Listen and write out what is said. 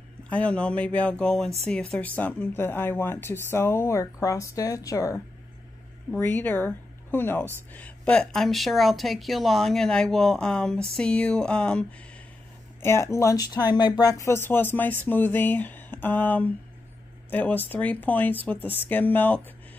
I don't know, maybe I'll go and see if there's something that I want to sew or cross stitch or read or who knows. But I'm sure I'll take you along, and I will see you at lunchtime. My breakfast was my smoothie. It was 3 points with the skim milk.